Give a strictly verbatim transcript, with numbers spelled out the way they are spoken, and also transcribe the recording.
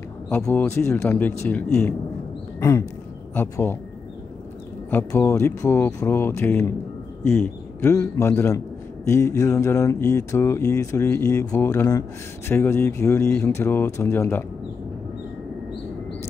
아포지질 단백질 E, apo, apolipoprotein E를 만드는 이 유전자는 이투, 이쓰리, 이포라는 세 가지 변이 형태로 존재한다.